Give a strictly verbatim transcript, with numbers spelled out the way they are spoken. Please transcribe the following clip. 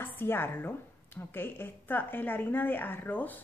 Vaciarlo, ok. Esta es la harina de arroz.